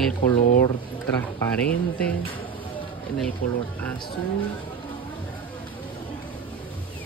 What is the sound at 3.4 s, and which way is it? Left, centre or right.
Speech, left.